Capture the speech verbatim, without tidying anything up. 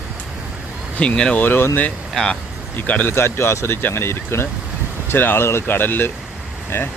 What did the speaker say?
ഇങ്ങനെ ഓരോന്ന് ആ ഈ കടൽക്കാറ്റും ആസ്വദിച്ച് അങ്ങനെ ഇരിക്കണ്. ചില ആളുകൾ കടലിൽ. ഏ.